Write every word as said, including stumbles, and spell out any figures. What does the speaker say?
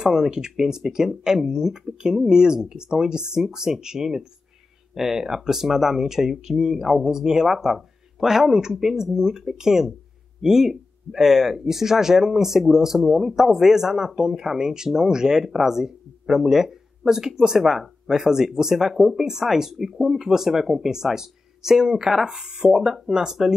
Falando aqui de pênis pequeno, é muito pequeno mesmo, questão aí de cinco centímetros, é, aproximadamente aí o que me, alguns me relataram. Então é realmente um pênis muito pequeno. E é, isso já gera uma insegurança no homem, talvez anatomicamente não gere prazer para a mulher, mas o que que você vai, vai fazer? Você vai compensar isso. E como que você vai compensar isso? Sendo um cara foda nas preliminares.